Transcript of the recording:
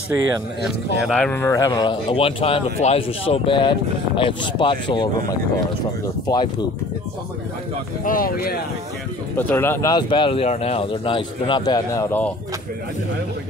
And I remember having a one time the flies were so bad, I had spots all over my car from the fly poop. Oh, yeah. But they're not as bad as they are now. They're nice. They're not bad now at all.